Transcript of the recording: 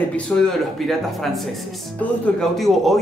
Episodio de los piratas franceses. Todo esto, el cautivo hoy